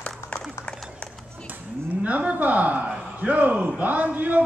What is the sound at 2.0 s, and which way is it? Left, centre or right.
A man's voice, right.